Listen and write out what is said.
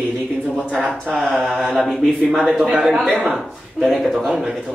Dickinson pues estará hasta la mismísima de tocar el tema, pero hay que tocarlo, hay que tocarlo.